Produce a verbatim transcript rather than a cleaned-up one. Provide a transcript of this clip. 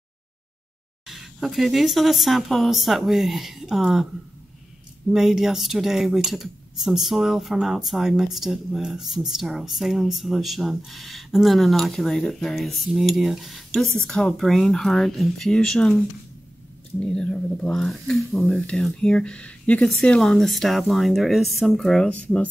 Okay, these are the samples that we uh, made yesterday. We took some soil from outside, mixed it with some sterile saline solution, and then inoculated various media. This is called Brain Heart Infusion. You need it over the black. We'll move down here. You can see along the stab line there is some growth, most